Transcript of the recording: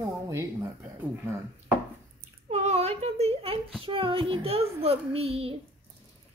There were only 8 in that pack. Ooh, 9. Oh, I got the extra. He does love me.